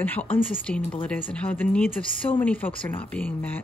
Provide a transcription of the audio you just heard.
And how unsustainable it is and how the needs of so many folks are not being met.